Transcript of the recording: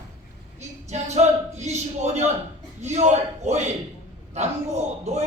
2025년 2월 5일 남구 노회.